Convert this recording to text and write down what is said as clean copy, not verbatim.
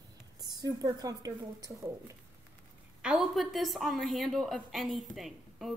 It's super comfortable to hold. I will put this on the handle of anything.